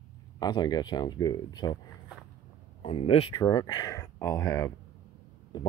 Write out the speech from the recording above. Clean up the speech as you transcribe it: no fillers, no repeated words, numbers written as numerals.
I think that sounds good. So on this truck, I'll have the